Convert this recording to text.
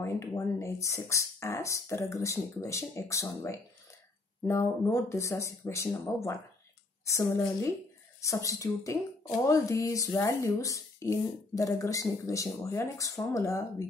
0.186 as the regression equation x on y. Now note this as equation number 1. Similarly, substituting all these values in the regression equation over here next formula, we